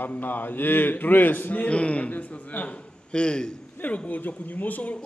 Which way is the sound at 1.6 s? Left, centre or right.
Left.